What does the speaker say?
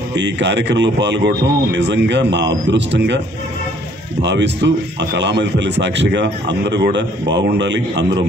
ఈ కార్యక్రమంలో పాల్గొనడం నిజంగా నా అదృష్టంగా భావిస్తూ ఆ కళామతి తల్లి సాక్షిగా అందరూ కూడా బాగుండాలి, అందరూ.